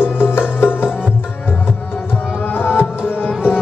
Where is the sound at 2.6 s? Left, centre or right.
Left.